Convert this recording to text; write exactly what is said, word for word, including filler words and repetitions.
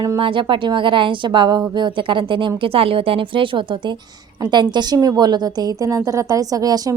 माझ्या पाठीमागे रायांशचे बाबा उभे होते, कारण ते नेमकेच आले होते आणि फ्रेश होत होते आणि त्यांच्याशी मी बोलत होते. इथे नंतर रताळी सगळे असे.